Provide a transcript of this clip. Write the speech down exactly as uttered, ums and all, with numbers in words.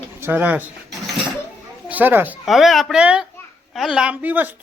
સરસ સરસ. હવે આપણે આ લાંબી વસ્તુ.